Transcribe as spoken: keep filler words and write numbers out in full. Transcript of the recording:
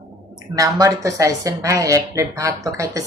নাম্বারই তো চাইছেন ভাই, এক প্লেট ভাত তো খাইতে।